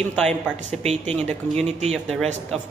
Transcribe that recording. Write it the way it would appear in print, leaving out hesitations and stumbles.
Time participating in the community of the rest of